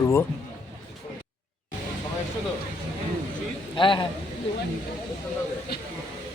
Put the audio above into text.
হ্যাঁ হ্যাঁ।